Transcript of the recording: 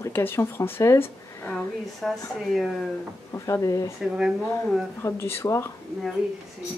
Fabrication française. Ah oui, ça c'est pour faire des c'est vraiment robes du soir. Mais oui, c'est.